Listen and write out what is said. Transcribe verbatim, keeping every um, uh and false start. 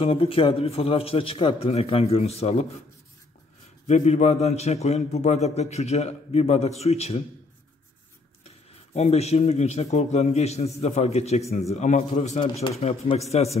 Sonra bu kağıdı bir fotoğrafçıda çıkarttırın, ekran görüntüsü alıp ve bir bardağın içine koyun. Bu bardakla çocuğa bir bardak su içirin. on beş yirmi gün içinde korkularının geçtiğini siz de fark edeceksinizdir. Ama profesyonel bir çalışma yaptırmak isterseniz